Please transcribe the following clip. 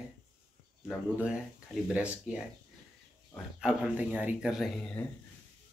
ना मुँह धोया है, खाली ब्रश किया है और अब हम तैयारी कर रहे हैं।